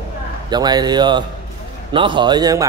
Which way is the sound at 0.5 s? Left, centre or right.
Centre.